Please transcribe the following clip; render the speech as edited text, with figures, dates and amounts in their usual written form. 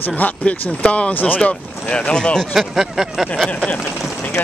Some hot picks and thongs and stuff. Yeah, none of those.